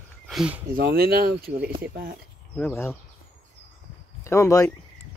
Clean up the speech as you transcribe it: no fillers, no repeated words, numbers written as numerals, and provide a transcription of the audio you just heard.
It's on there now, to let it sit back. Oh well. Come on, boy.